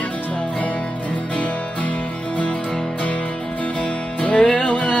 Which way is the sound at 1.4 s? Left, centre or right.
Left.